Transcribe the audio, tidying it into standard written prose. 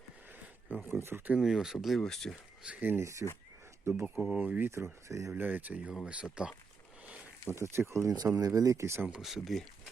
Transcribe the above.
Ну, конструктивною особливістю, схильністю до бокового вітру це є його висота. Мотоцикл він сам невеликий, сам по собі.